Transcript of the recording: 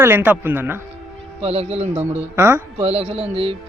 ఎంత అప్పు ఉందన్న? 10 లక్షలు ఉంది తమ్ముడు. ఆ? 10 లక్షలు ఉంది.